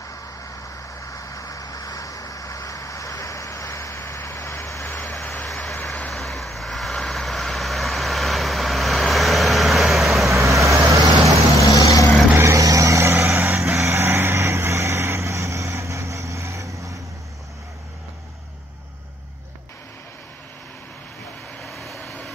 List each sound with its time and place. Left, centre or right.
0.0 s vehicle: left
4.8 s vehicle: left
5.1 s vehicle: centre
10.3 s vehicle: right
11.7 s vehicle: left
12.4 s vehicle: right
13.1 s vehicle: right
21.6 s vehicle: centre